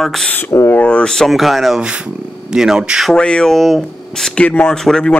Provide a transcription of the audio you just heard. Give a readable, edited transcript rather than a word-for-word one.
Marks or some kind of, you know, trail, skid marks, whatever you want.